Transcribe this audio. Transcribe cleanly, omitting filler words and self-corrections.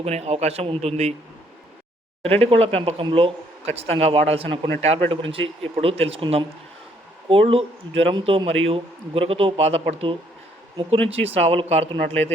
అవకాశం ఉంటుంది. పెరటి కోళ్ల పెంపకంలో ఖచ్చితంగా వాడాల్సిన కొన్ని ట్యాబ్లెట్ గురించి ఇప్పుడు తెలుసుకుందాం. కోళ్ళు జ్వరంతో మరియు గురకతో బాధపడుతూ ముక్కు నుంచి స్రావాలు కారుతున్నట్లయితే.